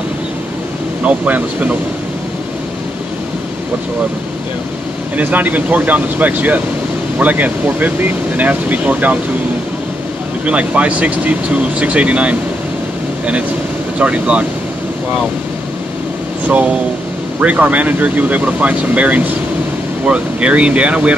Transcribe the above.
No play on the spindle whatsoever. Yeah. And it's not even torqued down to specs yet. We're like at 450, and it has to be torqued down to between like 560 to 689, and it's already blocked. Wow. So Rick, our manager, he was able to find some bearings for Gary, Indiana. We had